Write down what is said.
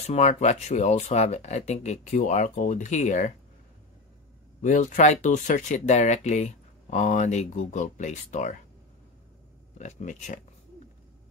Smartwatch, we also have, I think, a QR code here. We'll try to search it directly on the Google Play Store. Let me check.